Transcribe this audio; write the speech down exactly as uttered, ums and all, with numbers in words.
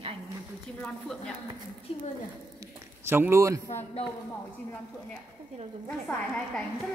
Ảnh một chú chim loan phượng ạ. Chim luôn nhỉ? Sống luôn. Vâng, đầu và mỏ của chim loan phượng ạ. Đang sải hai cánh rất.